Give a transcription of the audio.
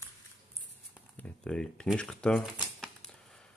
Ето е и книжката.